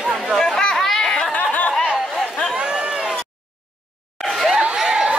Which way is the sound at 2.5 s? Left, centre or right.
Right.